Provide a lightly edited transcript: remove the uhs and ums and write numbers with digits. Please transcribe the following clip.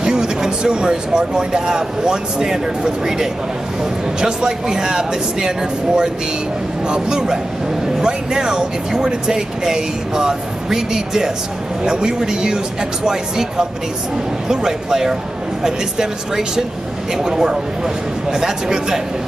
You, the consumers, are going to have one standard for 3D, just like we have the standard for the Blu-ray. Right now, if you were to take a 3D disc and we were to use XYZ company's Blu-ray player in this demonstration, it would work. And that's a good thing.